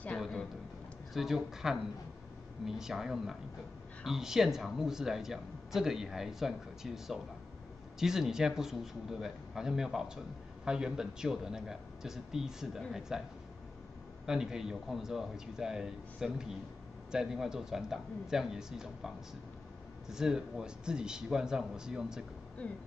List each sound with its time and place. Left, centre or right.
0.2 s a sound: centre
1.1 s a man's voice: centre
22.6 s speech: centre